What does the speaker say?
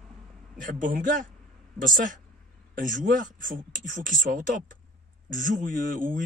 نحبوهم كاع، بصح un joueur il faut qu'il soit au top du jour où.